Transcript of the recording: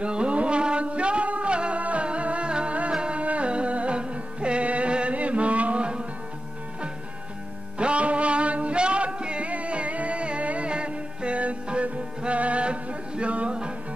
Don't want your love anymore. Don't want your kisses, that's for sure.